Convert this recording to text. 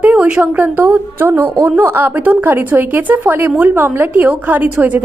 ওই সংক্রান্ত জন্য অন্য আবেদন খারিজ হয়ে গিয়েছে, ফলে মূল মামলাটিও খারিজ হয়ে যেতে।